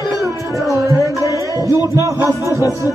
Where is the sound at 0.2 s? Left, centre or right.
Right.